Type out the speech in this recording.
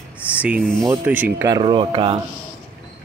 Sin moto y sin carro acá.